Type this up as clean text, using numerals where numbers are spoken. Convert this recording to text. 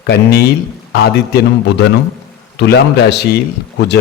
കന്നിയിൽ ആദിത്യനും ബുധനും, തുലാം രാശിയിൽ കുജനും.